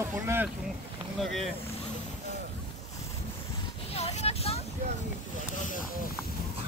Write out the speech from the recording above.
본래 중나게. 어디 갔어?